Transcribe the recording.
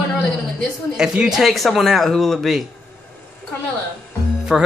If you take someone out, who will it be? Carmelo. For